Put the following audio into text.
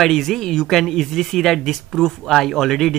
Quite easy. You can easily see that this proof I already